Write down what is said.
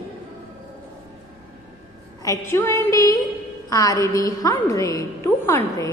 HUNDRED 100, 200.